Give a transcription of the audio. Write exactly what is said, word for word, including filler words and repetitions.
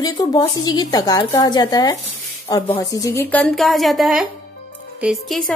को बहुत सी जगह तगार कहा जाता है और बहुत सी जगह कंद कहा जाता है। टेस्ट के हिसाब।